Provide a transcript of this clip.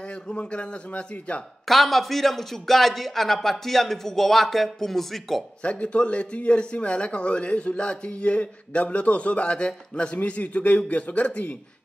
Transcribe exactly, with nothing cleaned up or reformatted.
Ruman kala nasmasicha. Kama vile mchungaji anapatia mifugo wake pumziko. Sagito leti yersi malaka xoole sulatiye gablato sobate nasmisi tugayu geso garti.